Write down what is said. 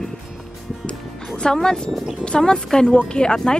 Someone's can walk here at night.